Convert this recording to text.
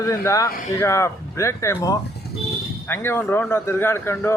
ಈಗ break time, ಹಂಗೆ ಒಂದು ರೌಂಡ್ ತಿರ್ಗಾಡ್ಕೊಂಡು.